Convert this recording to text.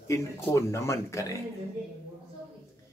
इनको नमन करें।